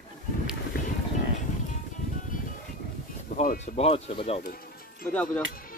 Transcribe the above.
बहुत अच्छे, बहुत अच्छे, बजाओ भाई, बजाओ बजाओ।